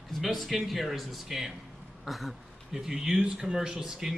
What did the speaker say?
Because most skincare is a scam. If you use commercial skin